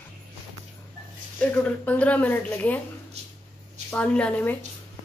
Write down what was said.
ये total 15 minute लगे हैं पानी लाने में।